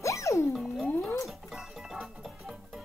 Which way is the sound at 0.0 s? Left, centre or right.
Left.